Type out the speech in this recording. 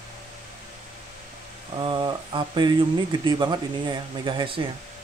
Aperium ini gede banget ininya ya, mega hashnya ya.